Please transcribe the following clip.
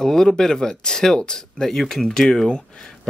A little bit of a tilt that you can do.